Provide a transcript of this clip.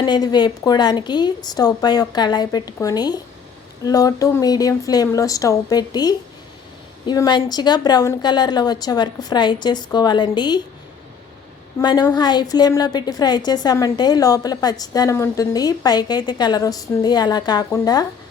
అనేది వేపుకోవడానికి స్టవ్ పై ఒక కళాయి పెట్టుకొని లో టు మీడియం ఫ్లేమ్లో స్టవ్ పెట్టి ఇవి మంచిగా బ్రౌన్ కలర్లో వచ్చే వరకు ఫ్రై చేసుకోవాలండి. మనం హై ఫ్లేమ్లో పెట్టి ఫ్రై చేసామంటే లోపల పచ్చిదనం ఉంటుంది, పైకైతే కలర్ వస్తుంది. అలా కాకుండా.